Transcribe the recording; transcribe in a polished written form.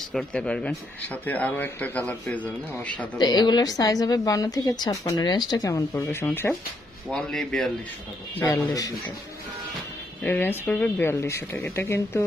করতে পারবেন। সাথে আরো একটা কালার পেয়ে যাবেন অসাধারণ। তো এগুলোর সাইজ হবে 52 থেকে 56। রেঞ্জটা কেমন পড়বে সুমন সাহেব? অনলি 4200 টাকা। 4200 টাকা রেঞ্জ পড়বে, 4200 টাকা। এটা কিন্তু।